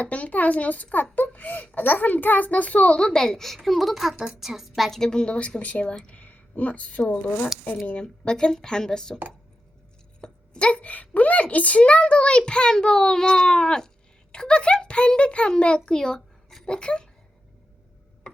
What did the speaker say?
Bir tanesine su kattım. Zaten bir tanesinde su olduğu belli. Şimdi bunu patlatacağız. Belki de bunda başka bir şey var. Ama su olduğuna eminim. Bakın, pembe su. Bak, bunların içinden dolayı pembe olmuş. Bakın, pembe pembe akıyor. Bakın.